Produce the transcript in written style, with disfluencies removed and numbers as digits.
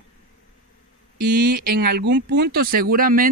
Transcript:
Y en algún punto seguramente.